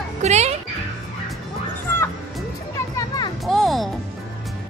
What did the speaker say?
그래? 엄청 잘 잡아. 어.